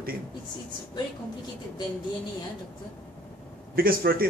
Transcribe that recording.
It's very complicated than DNA, doctor. Because protein.